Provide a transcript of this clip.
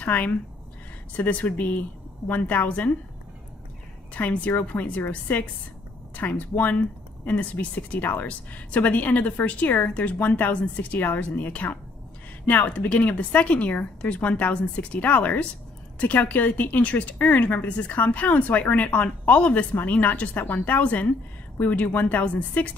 Time. So this would be 1,000 times 0.06 times 1, and this would be $60. So by the end of the first year, there's $1,060 in the account. Now, at the beginning of the second year, there's $1,060. To calculate the interest earned, remember this is compound, so I earn it on all of this money, not just that 1,000. We would do 1,060